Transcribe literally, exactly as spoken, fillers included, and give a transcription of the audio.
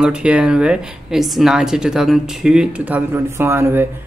Here anyway, it's ninety two thousand two two thousand twenty-four anyway.